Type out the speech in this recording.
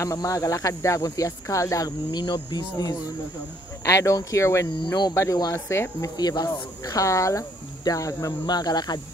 I'm a maga like a dog. When you scald dog, me no business. I don't care when nobody wants to say. Me favor scald dog. Me maga like a